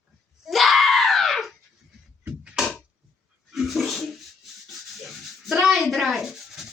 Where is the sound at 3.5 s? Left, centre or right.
Centre.